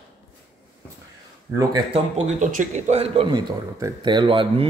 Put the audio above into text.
Lo que está un poquito chiquito es el dormitorio, te lo admito.